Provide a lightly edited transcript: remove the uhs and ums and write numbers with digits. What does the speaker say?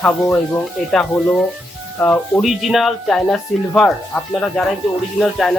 খাবো এবং এটা হলো original China silver. আপনারা জানেন যে অরিজিনাল চায়না।